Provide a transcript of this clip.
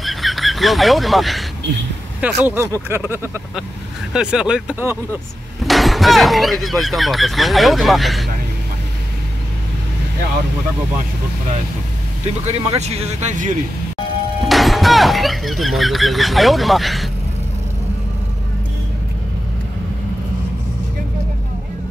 أسۍ لٔگۍ تاونَس۔ أسۍ یِمو اورٕ 1 بجہِ تام واپس۔ ہے، اورٕ کوتاہ گوٚو بنٛد، شُکُر خۄدایَس کُن۔ تُہۍ مہٕ کٔرِو مگر شیٖشَس سۭتۍ تام زیٖرٕے۔ منٛزس لٔگِتھ۔